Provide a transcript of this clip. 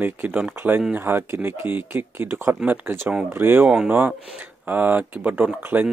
Ki don khlaiñ ha kine ki dkhot met ka jong u briew ong noh, kiba don khlaiñ.